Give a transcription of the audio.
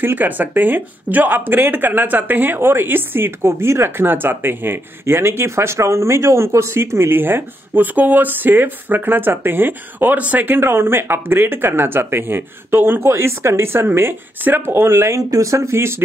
Fill कर सकते हैं जो अपग्रेड करना चाहते हैं और इस सीट को भी रखना चाहते हैं, यानी कि फर्स्ट राउंड में जो उनको सीट मिली है उसको वो सेफ रखना चाहते हैं और सेकंड राउंड में अपग्रेड करना चाहते हैं, तो उनको इस कंडीशन में सिर्फ online tuition fees.